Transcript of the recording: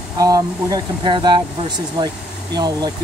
We're going to compare that versus like, you know, like